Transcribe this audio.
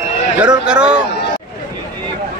जरूर करो।